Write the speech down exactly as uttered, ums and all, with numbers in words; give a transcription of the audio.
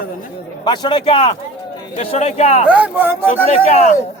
পাঁচশো টাকা, দেড়শো টাকা, চোদ্দ টাকা।